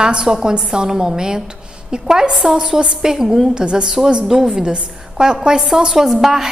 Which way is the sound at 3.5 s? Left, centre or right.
Right.